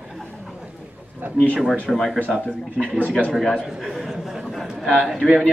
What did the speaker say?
Nisha works for Microsoft, in case you guys forgot. Do we have any